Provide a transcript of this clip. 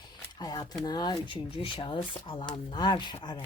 Hayatına üçüncü şahıs alanlar.